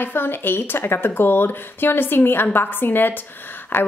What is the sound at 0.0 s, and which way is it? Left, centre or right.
Speech, left.